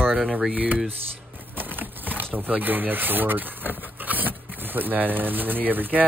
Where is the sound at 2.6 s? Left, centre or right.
Right.